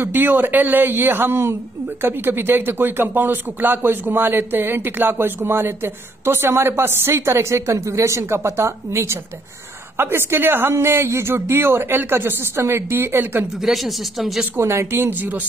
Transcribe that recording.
D और L है, ये हम कभी कभी देखते कोई कंपाउंड उसको क्लॉकवाइज घुमा लेते हैं, एंटी क्लॉकवाइज घुमा लेते हैं, तो उससे हमारे पास सही तरह से कॉन्फ़िगरेशन का पता नहीं चलता है। अब इसके लिए हमने ये जो डी और एल का जो सिस्टम है, DL configuration system, जिसको 1906